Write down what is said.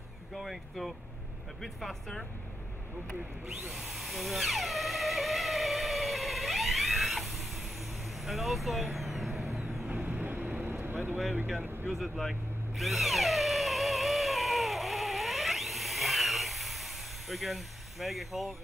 Going to a bit faster. And also, by the way, we can use it like this. We can make a hole.